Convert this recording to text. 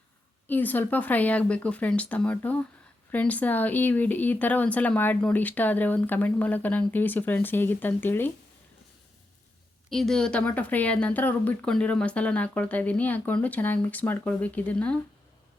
ಇದು ಸ್ವಲ್ಪ ಫ್ರೈ ಆಗಬೇಕು friends tomato. Friends, ಈ ಥರ ಒಂದು ಸಲ ಮಾಡಿ ನೋಡಿ, ಇಷ್ಟ ಆದರೆ ಒಂದು ಕಮೆಂಟ್ ಮೂಲಕ ನಂಗೆ ತಿಳಿಸಿ ಫ್ರೆಂಡ್ಸ್ ಹೇಗಿತ್ತಂತೇಳಿ. ಇದು ಟೊಮೊಟೊ ಫ್ರೈ ಆದ ನಂತರ ರುಬ್ಬಿಟ್ಕೊಂಡಿರೋ ಮಸಾಲಾನ ಹಾಕ್ಕೊಳ್ತಾ ಇದ್ದೀನಿ. ಹಾಕ್ಕೊಂಡು ಚೆನ್ನಾಗಿ ಮಿಕ್ಸ್ ಮಾಡ್ಕೊಳ್ಬೇಕು ಇದನ್ನು.